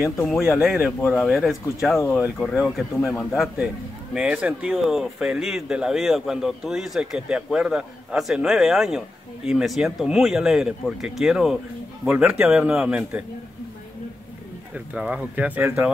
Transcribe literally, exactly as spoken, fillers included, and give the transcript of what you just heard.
Siento muy alegre por haber escuchado el correo que tú me mandaste. Me he sentido feliz de la vida cuando tú dices que te acuerdas hace nueve años y me siento muy alegre porque quiero volverte a ver nuevamente. El trabajo que haces. El trabajo.